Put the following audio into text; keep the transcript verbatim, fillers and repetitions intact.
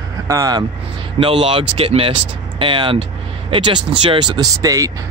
Um, no logs get missed, and it just ensures that the state